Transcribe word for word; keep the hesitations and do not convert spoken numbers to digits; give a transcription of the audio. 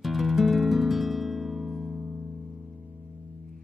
(no speech)